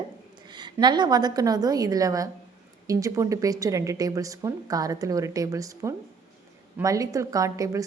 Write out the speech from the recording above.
நல்லா வதக்குனதும் இதில் இஞ்சி பூண்டு paste 2 table spoon, காரத்தில் 1 table spoon, மல்லித்தூள் 1/4 டேபிள்.